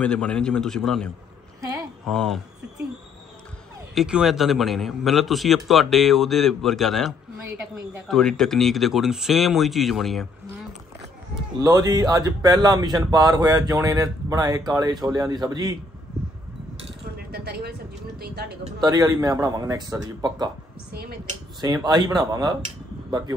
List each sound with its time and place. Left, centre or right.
0.0 s a man's voice: centre
3.9 s a man's voice: centre
11.5 s speech: centre
17.0 s a sound: right
18.2 s speech: right
18.8 s speech: centre
20.9 s speech: right
21.5 s speech: centre